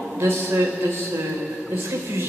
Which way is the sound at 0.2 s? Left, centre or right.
Right.